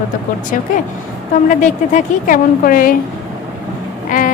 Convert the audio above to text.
করছে। ওকে, তো আমরা দেখতে থাকি কেমন করে।